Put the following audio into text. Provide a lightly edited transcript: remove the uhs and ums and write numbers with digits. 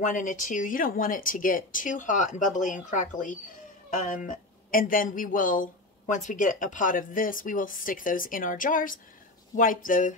1 and a 2. You don't want it to get too hot and bubbly and crackly. And then we will, once we get a pot of this, we will stick those in our jars, wipe the